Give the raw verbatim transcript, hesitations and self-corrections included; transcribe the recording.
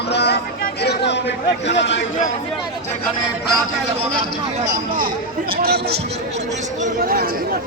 আমরা এরকম একটি খেলার আয়োজন, যেখানে ব্রাজিল এবং আর্জেন্টিনার নাম দিয়ে একটা উৎসবের পরিবেশ তৈরি করেছে।